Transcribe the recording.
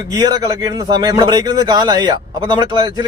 ഗിയറൊക്കെ ഇളക്കിയിടുന്ന സമയത്ത് നമ്മുടെ ബ്രേക്കിൽ നിന്ന് കാലായ, അപ്പൊ നമ്മുടെ ക്ലച്ചിൽ.